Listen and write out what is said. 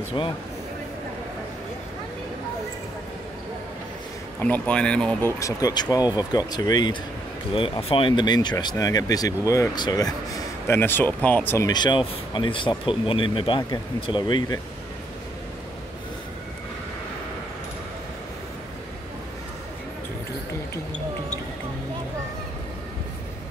As well. I'm not buying any more books. I've got 12 I've got to read because I find them interesting and I get busy with work, so then they're sort of parts on my shelf. I need to start putting one in my bag until I read it.